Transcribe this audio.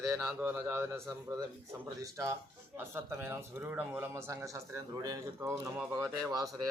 నాందోనజాదన సంప్రతిష్ఠ అశ్వత్థమేనం సూర్యుడ మూలమ సంఘశాస్త్రేణ దృఢేన చిత్తో నమో భగవతే వాసుదేవ.